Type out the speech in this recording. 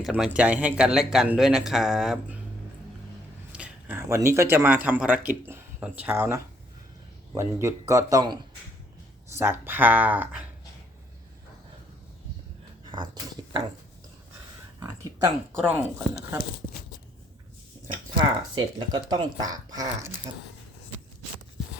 กำลังใจให้กันและกันด้วยนะครับ วันนี้ก็จะมาทำภารกิจตอนเช้าเนาะ วันหยุดก็ต้อง ซักผ้า หาที่ตั้งกล้องก่อนนะครับ ซักผ้าเสร็จแล้วก็ต้องตากผ้านะครับ